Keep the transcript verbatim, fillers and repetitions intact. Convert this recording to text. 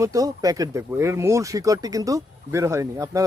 তো প্যাকেট দেখবো, এর মূল শিকড়টি কিন্তু বের হয়নি। আপনারা।